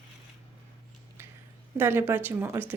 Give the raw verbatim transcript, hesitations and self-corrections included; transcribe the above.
Далі бачимо ось.